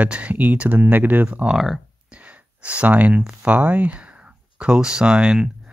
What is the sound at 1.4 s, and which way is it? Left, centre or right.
Speech, centre.